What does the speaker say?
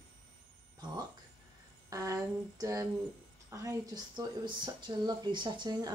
Park, and I just thought it was such a lovely setting.